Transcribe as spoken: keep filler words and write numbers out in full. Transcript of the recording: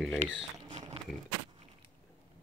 Nice and